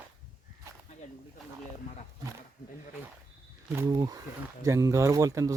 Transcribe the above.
ഒരു ജങ്കാറ് പോലത്തെ എന്തോ.